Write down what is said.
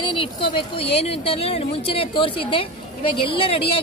ಏನೇನು ಇಟ್ಕೋಬೇಕು ಏನು ಅಂತ ನಾನು ಮುಂಚೆನೆ ತೋರಿಸಿದ್ದೆ. ಇವಾಗ ಎಲ್ಲ ರೆಡಿಯಾಗಿ.